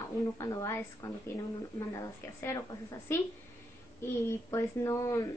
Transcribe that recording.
Uno cuando va es cuando tiene unos mandados que hacer o cosas así. Y pues no.